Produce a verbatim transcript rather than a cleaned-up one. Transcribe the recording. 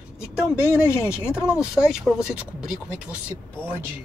E também, né, gente, entra lá no site para você descobrir como é que você pode.